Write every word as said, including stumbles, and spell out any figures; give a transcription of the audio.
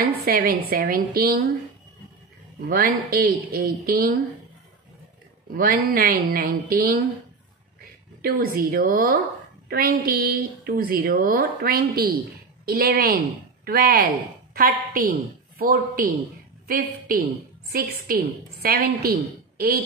One seven seventeen, one eight eighteen, one nine nineteen, two zero twenty, two zero twenty, eleven, twelve, thirteen, fourteen, fifteen, sixteen, seventeen, eighteen.